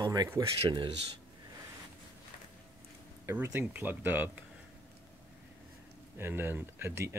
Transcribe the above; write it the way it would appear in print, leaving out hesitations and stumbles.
My question is, everything plugged up, and then at the